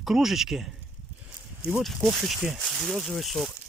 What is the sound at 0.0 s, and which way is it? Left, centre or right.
Speech, centre.